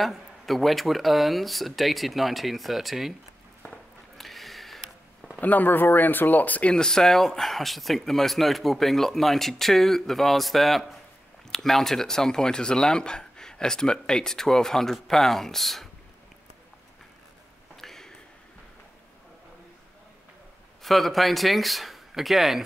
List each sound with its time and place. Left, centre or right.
0.0 s speech: centre
4.2 s a sound: centre
5.4 s speech: left
6.7 s speech: centre
17.7 s a sound: centre
20.8 s speech: centre